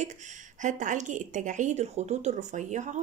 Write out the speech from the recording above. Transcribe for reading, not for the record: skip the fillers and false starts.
هتعالجي التجاعيد، الخطوط الرفيعة.